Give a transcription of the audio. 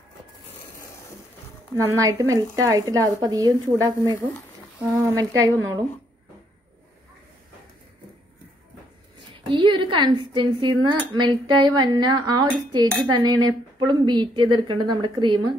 നന്നായിട്ട് മെൽറ്റായിട്ടില്ല, അത് പതിയെ ചൂടാക്കുമ്പോഴേക്കും മെൽറ്റായി വന്നോളും. ഈ ഒരു കൺസിസ്റ്റൻസിന്ന് മെൽറ്റായി വന്ന ആ ഒരു സ്റ്റേജിൽ തന്നെയാണ് എപ്പോഴും ബീറ്റ് ചെയ്തെടുക്കേണ്ടത് നമ്മുടെ ക്രീം.